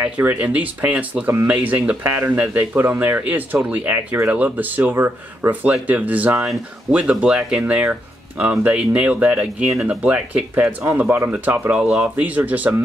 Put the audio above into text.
Accurate, and these pants look amazing. The pattern that they put on there is totally accurate. I love the silver reflective design with the black in there. They nailed that again, and the black kick pads on the bottom to top it all off. These are just